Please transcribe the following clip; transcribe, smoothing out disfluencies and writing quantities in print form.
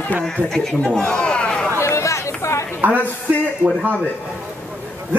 Can't take it no more. And as fate would have it,